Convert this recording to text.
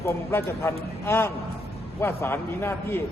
กรมราชทัณฑ์อ้าง ว่าศาลมีหน้าที่